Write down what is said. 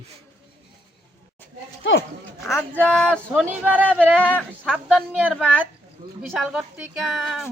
আজ যা শনিবারে বেড়ে সাবধান মিয়ার বাদ বিশালগড় থেকে।